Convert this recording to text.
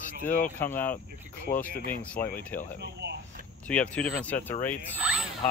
Still comes out close to being slightly tail heavy. So you have two different sets of rates.